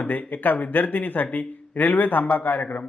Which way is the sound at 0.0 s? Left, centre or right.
Left.